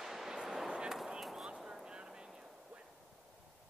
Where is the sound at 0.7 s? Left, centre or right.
Right.